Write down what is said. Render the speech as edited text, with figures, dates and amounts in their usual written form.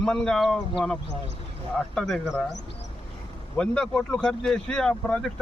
మన అష్ట దగ్గర 100 కోట్లు ఖర్చు చేసి ఆ ప్రాజెక్ట్.